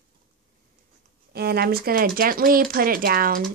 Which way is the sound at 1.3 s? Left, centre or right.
Right.